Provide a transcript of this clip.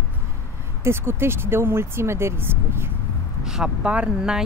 Te scutești de o mulțime de riscuri. Habar n-ai.